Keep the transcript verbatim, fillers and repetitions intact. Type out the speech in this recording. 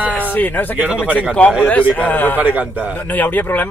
Jo Sí, no és aquests moments no t'ho faré cantar, eh, ja t'ho incòmodes. dic ara, no et faré cantar. No, no hi hauria problema.